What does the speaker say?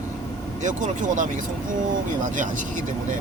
에어컨을 켜고 나면 이게 송풍이 나중에 안 식히기 때문에.